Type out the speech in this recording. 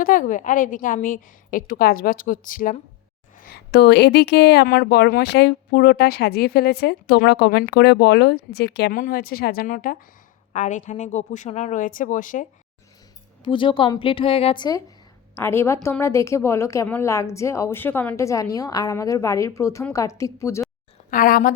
থাকবে। আর এদিকে আমি একটু কাজবাজ করছিলাম। তো এদিকে আমার বরমশাই পুরোটা সাজিয়ে ফেলেছে, তোমরা কমেন্ট করে বলো যে কেমন হয়েছে সাজানোটা। আর এখানে গোপু সোনা রয়েছে বসে। পুজো কমপ্লিট হয়ে গেছে। আর এবার তোমরা দেখে বলো কেমন লাগছে, অবশ্যই কমেন্টে জানিও। আর আমাদের বাড়ির প্রথম কার্তিক পুজো। আর আমাদের।